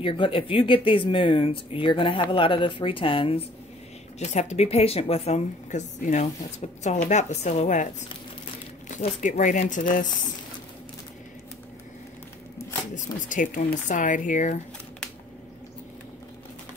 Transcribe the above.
If you get these moons, you're going to have a lot of the 310s. Just have to be patient with them because, you know, that's what it's all about, the silhouettes. So let's get right into this. Let's see, this one's taped on the side here.